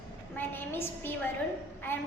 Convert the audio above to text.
My name is P. Varun. I am